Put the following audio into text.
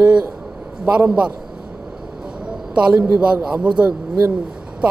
बारम्बार तालिम विभाग हाम्रो त मेन।